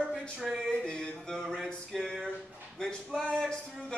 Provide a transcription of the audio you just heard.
Perpetrated the Red Scare, lynched blacks through the